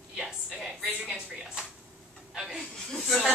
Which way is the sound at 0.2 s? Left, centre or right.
Centre.